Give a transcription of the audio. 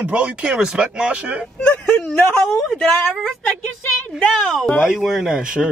Bro, you can't respect my shit? No. Did I ever respect your shit? No. Why you wearing that shirt?